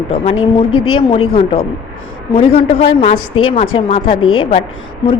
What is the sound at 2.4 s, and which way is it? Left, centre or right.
Speech, left.